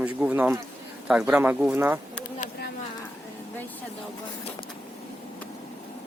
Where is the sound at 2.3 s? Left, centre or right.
Left.